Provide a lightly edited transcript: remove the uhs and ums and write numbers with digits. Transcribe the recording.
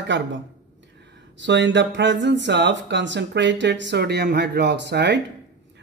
Carbo. So in the presence of concentrated sodium hydroxide,